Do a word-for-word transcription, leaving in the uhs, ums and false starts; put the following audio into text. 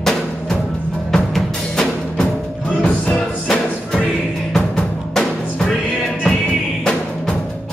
Who the sun sets free, it's free indeed.